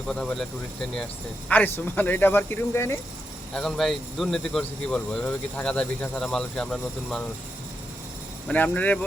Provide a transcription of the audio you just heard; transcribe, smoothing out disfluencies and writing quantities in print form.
কথা বলে টুরিস্টে নিয়ে আসছে। আরে সুমান, এটা আবার কিরকম কাহিনী? এখন ভাই দুর্নীতি করছে, কি বলবো, এভাবে কি থাকা যায় ভিসা ছাড়া মালয়েশিয়া? আমরা নতুন মানুষ। মানে আপনারা।